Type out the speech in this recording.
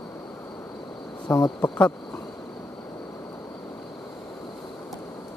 Sangat pekat.